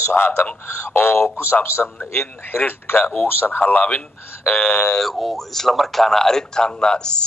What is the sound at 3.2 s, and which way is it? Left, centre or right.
Speech, left.